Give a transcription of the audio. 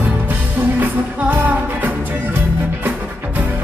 It's a hard.